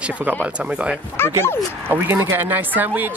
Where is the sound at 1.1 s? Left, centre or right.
Left.